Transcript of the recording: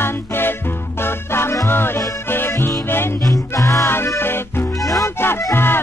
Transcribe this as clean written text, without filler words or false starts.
Los amores que viven distantes nunca.